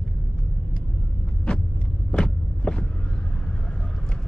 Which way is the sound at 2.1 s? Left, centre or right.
Centre.